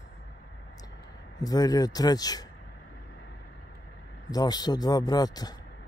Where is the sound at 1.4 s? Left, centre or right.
Centre.